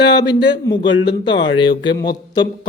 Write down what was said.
സ്ലാബിന്റെ മുകളിലും താഴെയൊക്കെ മൊത്തം.